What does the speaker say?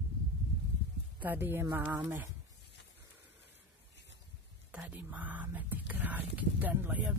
Tady je máme. Tady máme ty králíky. Tenhle je